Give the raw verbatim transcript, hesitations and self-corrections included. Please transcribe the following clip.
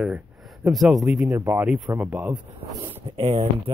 Themselves leaving their body from above. And